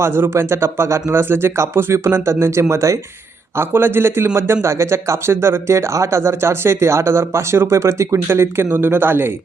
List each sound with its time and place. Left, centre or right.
0.0 s speech: right
1.1 s speech: right
3.6 s a man's voice: right
4.6 s speech: right
8.7 s a man's voice: right